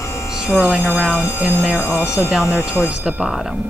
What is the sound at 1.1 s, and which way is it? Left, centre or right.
Speech, left.